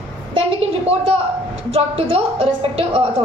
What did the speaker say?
Then we can report the drug to the respective authorities.